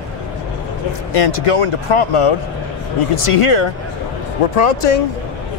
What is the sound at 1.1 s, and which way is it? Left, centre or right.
Speech, left.